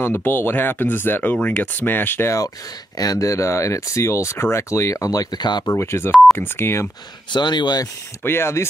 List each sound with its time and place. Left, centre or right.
0.0 s speech: left
3.0 s speech: left
5.8 s speech: left
7.3 s speech: left
8.2 s speech: left